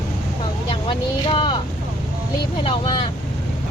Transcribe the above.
อย่างวันนี้ก็ รีบให้เรามาก